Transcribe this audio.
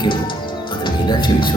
അത് മീനാക്ഷി.